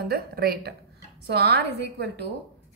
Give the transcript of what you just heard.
வந்து rate. So R is equal to